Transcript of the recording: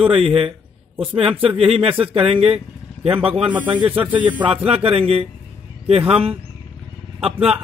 हो रही है, उसमें हम सिर्फ यही मैसेज करेंगे कि हम भगवान मतंगेश्वर से ये प्रार्थना करेंगे कि हम अपना